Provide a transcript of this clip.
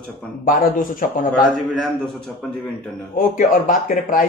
56। 12 256। 12 GB RAM, 256 GB internal. Okay, और बात करें प्राइस।